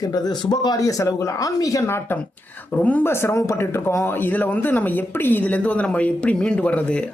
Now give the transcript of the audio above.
சுபகாரிய செலவுகள், ஆன்மீக நாட்டம். ரொம்ப சிரமப்பட்டுட்டு இருக்கோம். இதில் வந்து நம்ம எப்படி இதுலேருந்து வந்து நம்ம எப்படி மீண்டு வர்றது?